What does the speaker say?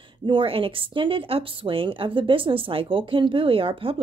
nor an extended upswing of the business cycle can buoy our public.